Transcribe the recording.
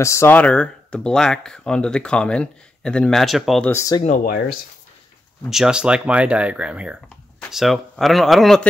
Solder the black onto the common and then match up all those signal wires just like my diagram here. So I don't know.